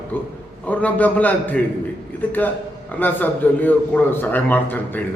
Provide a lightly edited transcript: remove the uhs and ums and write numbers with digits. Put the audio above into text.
ಅವ್ರು ನಾವು ಬೆಂಬಲ ಅಂತ ಹೇಳಿದ್ವಿ. ಇದಕ್ಕೆ ಅಣ್ಣಾ ಸಾಹೇಬ್ ಜೊಲ್ಲೆ ಅವರು ಕೂಡ ಸಹಾಯ ಮಾಡ್ತಾರೆ ಅಂತ ಹೇಳಿದ್ರು.